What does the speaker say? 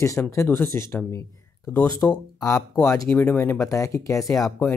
System से दूसरे system में। तो दोस्तों, आपको आज की वीडियो में मैंने बताया कि कैसे आपको।